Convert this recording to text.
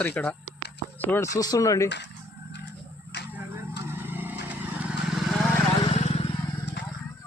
ఇక్కడ చూడండి, చూస్తుండండి.